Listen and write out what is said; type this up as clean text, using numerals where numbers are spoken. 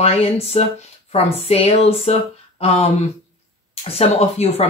Clients, from sales, some of you from